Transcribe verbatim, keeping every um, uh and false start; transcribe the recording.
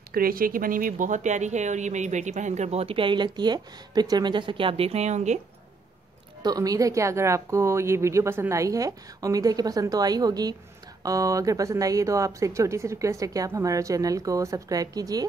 Crochet की बनी हुई बहुत प्यारी है और ये मेरी बेटी पहनकर बहुत ही प्यारी लगती है पिक्चर में, जैसा कि आप देख रहे होंगे। तो उम्मीद है कि अगर आपको ये वीडियो पसंद आई है, उम्मीद है कि पसंद तो आई होगी, और अगर पसंद आई है तो आपसे एक छोटी सी रिक्वेस्ट है कि आप हमारा चैनल को सब्सक्राइब कीजिए।